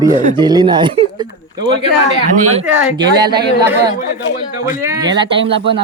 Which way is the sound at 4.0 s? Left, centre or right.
Left.